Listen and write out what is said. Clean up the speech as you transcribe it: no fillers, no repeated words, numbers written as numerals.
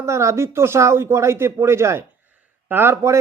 আদিত্য শাহ ওই কড়াইতে পড়ে যায়। তারপরে।